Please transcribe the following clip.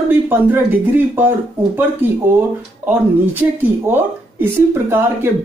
भी 15 डिग्री पर ऊपर की ओर और नीचे की ओर इसी प्रकार के।